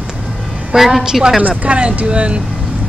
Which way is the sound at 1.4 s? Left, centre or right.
Right.